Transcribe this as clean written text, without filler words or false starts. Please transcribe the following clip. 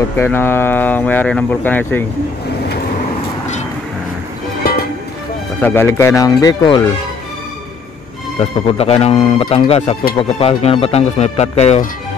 Kayo ng may-ari ng vulcanizing. Basta galing kayo ng Bicol, tapos papunta kayo ng Batangas. Sakto pagkapasok nyo ng Batangas, may plat kayo.